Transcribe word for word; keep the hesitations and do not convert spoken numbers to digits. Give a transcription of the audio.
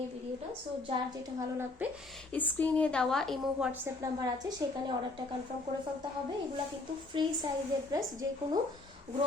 ভিডিওটা। সো যার যেটা ভালো লাগবে, স্ক্রিনে দেওয়া imo WhatsApp number আছে, সেখানে অর্ডারটা কনফার্ম করে ফেলতে হবে। এগুলা কিন্তু ফ্রি সাইজের ড্রেস, যে কোনো।